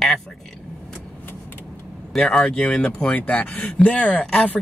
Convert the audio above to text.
African. They're arguing the point that there are